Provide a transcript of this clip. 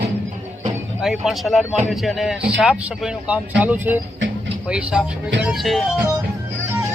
અહીં પણ સલાડ માટે છે અને સાફ સફાઈનું કામ ચાલુ છે. ભાઈ સાફ સફાઈ કરે છે.